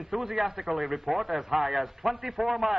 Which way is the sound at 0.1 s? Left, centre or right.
Centre.